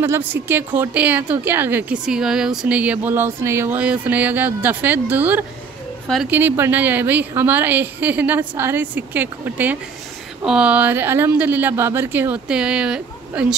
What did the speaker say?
मतलब सिक्के खोटे हैं तो क्या अगर किसी का उसने ये बोला, उसने ये बोला, उसने ये, दफ़े दूर, फ़र्क ही नहीं पड़ना चाहिए भाई। हमारा ये ना सारे सिक्के खोटे हैं और अल्हम्दुलिल्लाह बाबर के होते हुए।